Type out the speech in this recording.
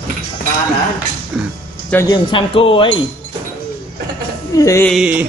បានហើយ ចង់យើងឆាំគោអី។